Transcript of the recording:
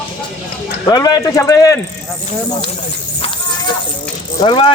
Royal ভাই, একটু খেয়াল রাখেন। রয়েল ভাই।